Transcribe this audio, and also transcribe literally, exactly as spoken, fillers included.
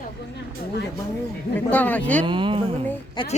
โอ้ยอยากเบิ่ง ไม่ต้องละชิด เบิ่งแล้วนี่ อาชิด.